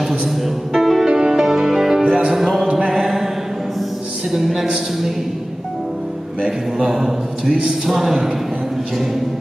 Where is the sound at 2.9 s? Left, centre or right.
Centre.